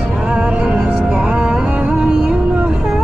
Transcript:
Sun in the sky, you know how.